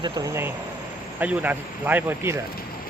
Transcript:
แต่ต้นใหญ่ อายุน่าสิหลายร้อยปีแล้ว